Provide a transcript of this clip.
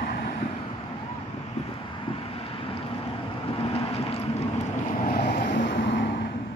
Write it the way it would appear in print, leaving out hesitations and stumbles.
(no speech)